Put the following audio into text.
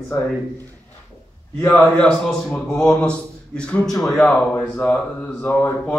I ja snosim odgovornost, isključivo ja za ovaj